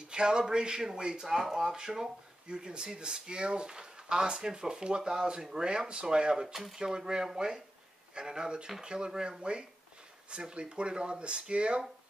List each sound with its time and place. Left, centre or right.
0.1 s speech: right
1.2 s speech: centre
1.7 s speech: centre
2.4 s speech: right
6.4 s speech: centre
6.8 s speech: right